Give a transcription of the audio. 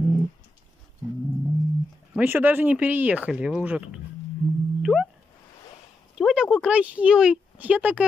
Мы еще даже не переехали, вы уже тут. Ты такой красивый, я такая.